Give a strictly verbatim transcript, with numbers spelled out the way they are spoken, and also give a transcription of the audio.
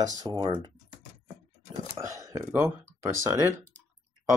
Password. Here we go. Press sign in.